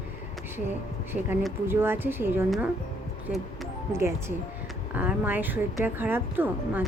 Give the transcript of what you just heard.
সে সেখানে পুজো আছে, সেই জন্য সে গেছে। আর মায়ের শরীরটা খারাপ তো মা।